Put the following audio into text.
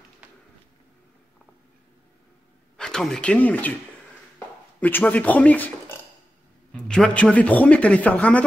Attends, mais Kenny, mais tu m'avais promis que... Tu m'avais promis que t'allais faire le ramadan.